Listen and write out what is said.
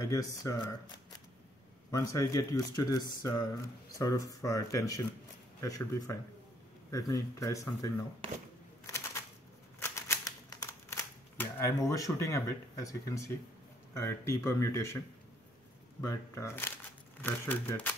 I guess once I get used to this sort of tension, that should be fine. Let me try something now. Yeah, I'm overshooting a bit, as you can see, T permutation, but that should get